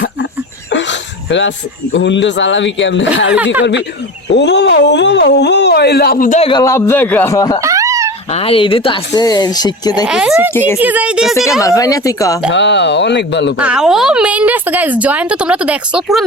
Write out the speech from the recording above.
রাস হুন্ডো চালাবি কেমনে, খালি কি করবি? ও বাবা, ও বাবা, ও বাবা, এই লাভ দেখা, লাভ দেখা। আর এই তো আসতে শিখতে দেখে শিখতে গেছে। শিখে যাইতেছে। তোর থেকে ভালো পাই না তুই ক। হ্যাঁ, অনেক ভালো পারে। ও মেইন রাস্তা গাইস, জয়েন্ট তো তোমরা তো দেখছো পুরো।